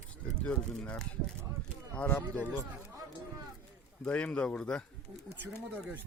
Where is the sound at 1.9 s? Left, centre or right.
Left.